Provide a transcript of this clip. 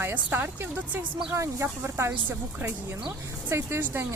Стартів до цих змагань. Я повертаюся в Україну. Цей тиждень.